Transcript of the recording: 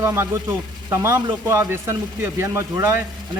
માગું છું, તમામ લોકો આ વ્યસન મુક્તિ અભિયાનમાં જોડાય અને.